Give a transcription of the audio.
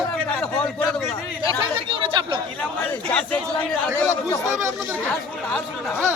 Passenger কি করে চাপলো? এগুলো বুঝতে হবে আপনাদেরকে। হ্যাঁ।